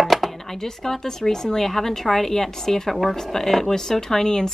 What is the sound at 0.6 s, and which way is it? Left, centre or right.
Speech, centre.